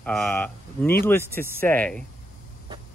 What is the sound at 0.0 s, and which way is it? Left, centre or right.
Speech, centre.